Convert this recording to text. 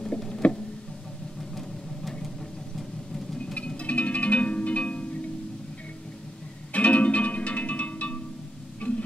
(no speech)